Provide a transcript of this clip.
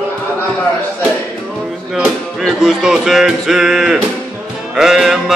Mi gusto sensi.